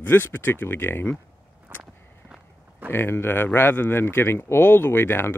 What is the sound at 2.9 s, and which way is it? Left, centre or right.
Speech, left.